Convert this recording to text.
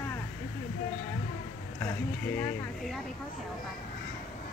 ได้เชิญชวนแล้ว โอเค เซย่าไปเข้าแถวไป